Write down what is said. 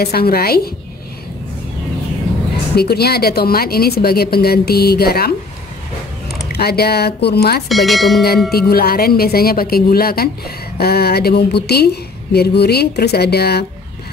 Sangrai. Berikutnya ada tomat, ini sebagai pengganti garam. Ada kurma sebagai pengganti gula aren, biasanya pakai gula kan. Ada bawang putih biar gurih, terus ada